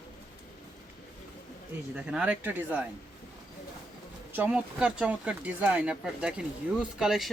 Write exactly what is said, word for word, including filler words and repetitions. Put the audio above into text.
এই যে দেখেন আরেকটা ডিজাইন, চমৎকার চমৎকার ডিজাইন। আপনারা দেখেন হিউজ কালেকশন।